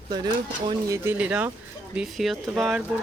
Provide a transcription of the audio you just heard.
17 lira bir fiyatı var.